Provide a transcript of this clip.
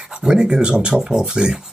When it goes on top of the